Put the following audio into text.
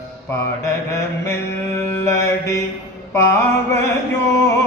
பாடக மெல்லடி பாவையோ.